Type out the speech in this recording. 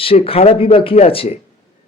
সে খারাপই বা কি আছে?